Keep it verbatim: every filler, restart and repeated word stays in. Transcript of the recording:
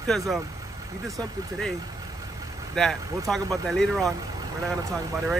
Because um, we did something today that we'll talk about that later on. We're not gonna talk about it right.